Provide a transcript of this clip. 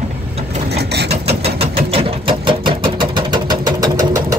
(no speech)